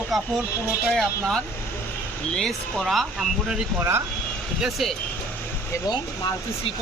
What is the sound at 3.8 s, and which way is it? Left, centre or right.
Speech, right.